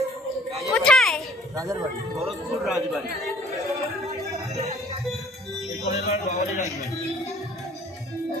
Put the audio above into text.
কোথায়? রাজার বাড়ি, ভরতপুর রাজবাড়ি। এরপরে এবার বাওয়ালি রাজবাড়ি।